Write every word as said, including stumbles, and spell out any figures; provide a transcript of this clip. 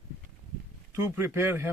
To prepare.